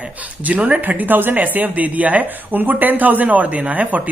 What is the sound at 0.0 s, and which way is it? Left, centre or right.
Speech, right.